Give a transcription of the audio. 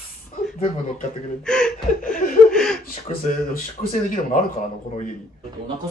全部乗っかってくれて。粛清できるものあるかな、この家に。お腹。